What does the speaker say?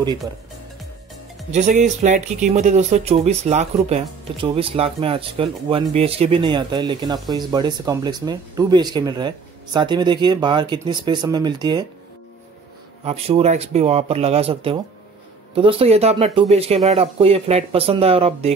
पर। जैसे कि इस फ्लैट की कीमत है दोस्तों 24 लाख रुपए। तो 24 लाख में आजकल 1 BHK भी नहीं आता है, लेकिन आपको इस बड़े से कॉम्प्लेक्स में 2 BHK मिल रहा है। साथ ही में देखिए बाहर कितनी स्पेस हमें मिलती है, आप शू रैक्स भी वहाँ पर लगा सकते हो। तो दोस्तों ये था अपना 2 BHK flat. आपको ये फ्लैट पसंद आया और आप देख।